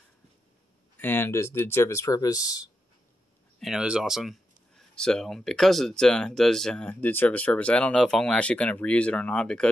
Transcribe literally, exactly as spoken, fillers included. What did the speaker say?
And it did serve its purpose, and it was awesome. So because it uh, does uh, did serve its purpose, I don't know if I'm actually gonna reuse it or not, because.